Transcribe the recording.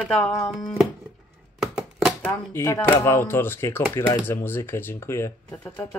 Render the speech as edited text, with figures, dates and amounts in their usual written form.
Tadam. Tam, tadam. I Prawa autorskie, copyright za muzykę, dziękuję. Ta, ta, ta, ta.